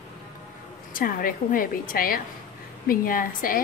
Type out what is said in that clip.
Chảo này không hề bị cháy ạ. Mình sẽ.